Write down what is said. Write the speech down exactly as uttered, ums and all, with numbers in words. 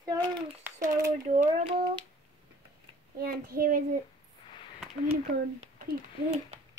So, so adorable. And here is it, unicorn.